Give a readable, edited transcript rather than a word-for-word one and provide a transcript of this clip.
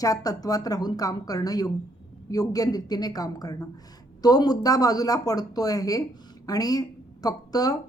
तत्वात राहून काम करणं, योग्य रीतीने काम करणं, तो मुद्दा बाजूला पडतो आहे आणि फक्त.